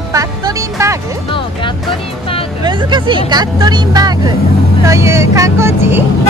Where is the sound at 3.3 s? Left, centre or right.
Centre.